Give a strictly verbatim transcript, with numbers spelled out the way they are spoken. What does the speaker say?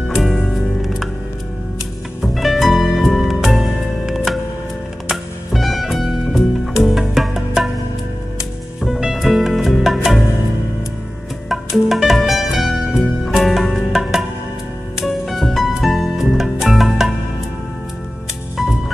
(no speech)